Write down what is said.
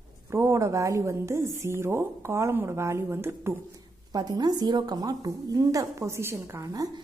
ரோவோட value வந்து 0, காலமோட value வந்து 2. பார்த்தீங்கன்னா 0, 2 இந்த பொசிஷனுக்கான.